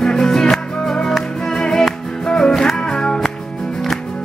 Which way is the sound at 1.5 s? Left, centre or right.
Centre.